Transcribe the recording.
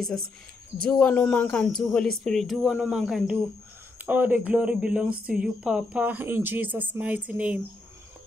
Jesus. Do what no man can do, Holy Spirit. Do what no man can do. All the glory belongs to you, Papa, in Jesus' mighty name.